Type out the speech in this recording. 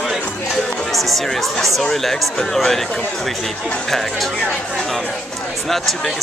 This is seriously so relaxed, but already completely packed. It's not too big a